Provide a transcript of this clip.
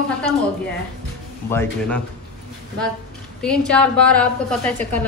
खत्म हो गया है बाइक में ना, बस 3-4 बार आपको पता है चक्कर।